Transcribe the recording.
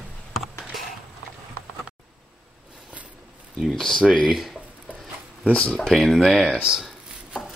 You can see this is a pain in the ass.